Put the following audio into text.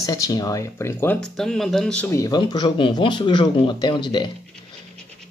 Setinha, olha. Por enquanto estamos mandando subir. Vamos pro jogo 1. Vamos subir o jogo 1 até onde der.